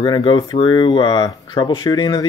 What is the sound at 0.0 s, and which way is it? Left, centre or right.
Speech, centre.